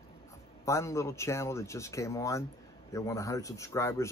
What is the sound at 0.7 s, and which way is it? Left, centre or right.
Speech, centre.